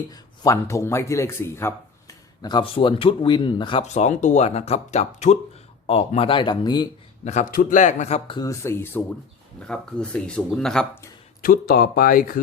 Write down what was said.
ฟันธงไม้ที่เลข 4 ครับ นะครับส่วนชุดวินนะครับ2ตัวนะครับจับชุดออกมาได้ดังนี้นะครับชุดแรกนะครับคือ 40 นะครับคือ 40 นะครับชุดต่อไปคือ